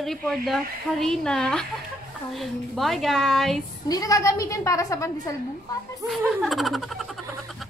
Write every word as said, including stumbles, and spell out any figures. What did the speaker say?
For the harina. Bye, guys! Hindi na gagamitin para sa pandesal bukas.